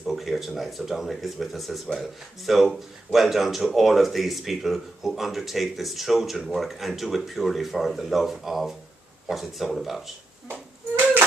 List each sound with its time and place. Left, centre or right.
0.0 s a sound: centre
0.6 s speech: centre
10.5 s music: right